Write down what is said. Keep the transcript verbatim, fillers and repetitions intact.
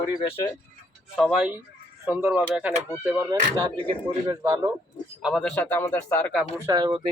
পরিবেশে সবাই সুন্দরভাবে এখানে ঘুরতে পারবেন। চারদিকের পরিবেশ ভালো। আমাদের সাথে আমাদের স্যার কামরুল সাহেব।